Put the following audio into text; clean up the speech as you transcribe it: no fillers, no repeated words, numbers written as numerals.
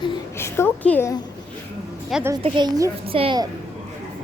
Штуки. Я даже таке їв, це.